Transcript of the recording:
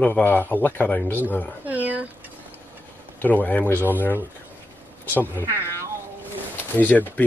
Of a lick around, isn't it? Yeah. Don't know what Emily's on there. Look. Something. He's a